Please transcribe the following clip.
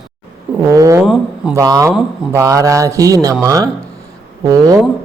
ஓம் வாம் வாராகி நம. ஓம்.